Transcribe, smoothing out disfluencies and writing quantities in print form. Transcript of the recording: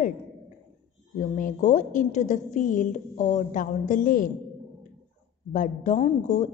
You may go into the field or down the lane, but don't go.